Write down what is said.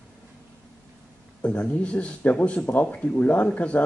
Und dann hieß es, der Russe braucht die Ulan-Kaserne